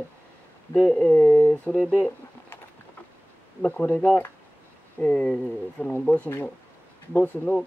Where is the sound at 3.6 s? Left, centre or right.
Left.